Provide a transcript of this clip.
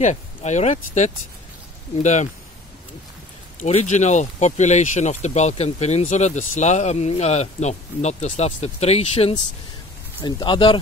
Yeah, I read that the original population of the Balkan Peninsula, the no, not the Slavs, the Thracians and other.